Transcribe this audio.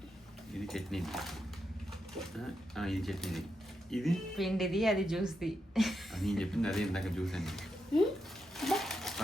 ఇది చట్నీ, ఇది చట్నీది, ఇది పిండిది, అది జ్యూస్ది. నేను చెప్పింది అదే ఇందాక జ్యూస్ అని.